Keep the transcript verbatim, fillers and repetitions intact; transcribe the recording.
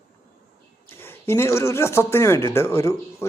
ഇനി ഒരു രസത്തിന് വേണ്ടിയിട്ട് ഒരു.